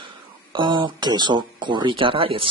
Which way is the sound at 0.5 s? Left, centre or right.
Centre.